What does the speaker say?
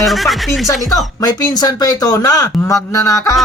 Meron pang pinsan ito. May pinsan pa ito na magnanakaw.